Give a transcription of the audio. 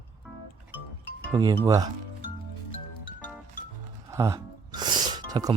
여기 뭐야? 아, 잠깐만.